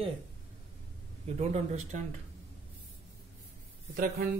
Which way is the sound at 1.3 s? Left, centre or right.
Right.